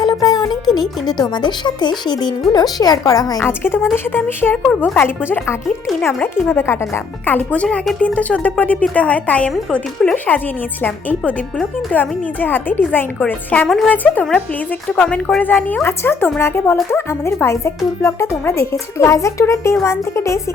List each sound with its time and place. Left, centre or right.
0.0 s speech: left
2.7 s a woman's voice: left
3.4 s a woman's voice: left
4.5 s a woman's voice: centre
4.8 s a woman's voice: left
11.9 s a woman's voice: left